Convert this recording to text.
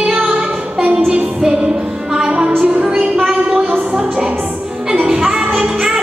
On bended fin, I want to greet my loyal subjects and then have them.